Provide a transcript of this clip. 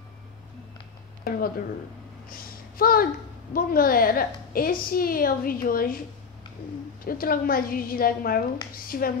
Fala, bom galera, esse é o vídeo de hoje. Eu trago mais vídeo de Lego Marvel. Se tiver.